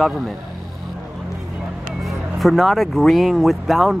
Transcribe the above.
Government for not agreeing with boundaries.